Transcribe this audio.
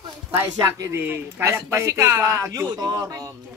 Ta siak idi, kayak pay ti kua, ag-tutor.